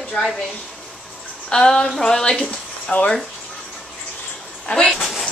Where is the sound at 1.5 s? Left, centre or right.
Centre.